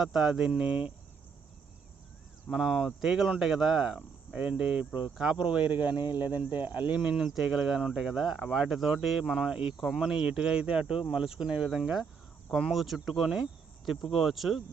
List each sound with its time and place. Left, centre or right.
0.0 s speech: centre
0.6 s speech: right
2.5 s speech: centre
4.4 s speech: centre
7.0 s speech: centre
9.2 s speech: centre
9.5 s speech: centre
9.7 s speech: centre
10.0 s speech: centre
12.5 s speech: centre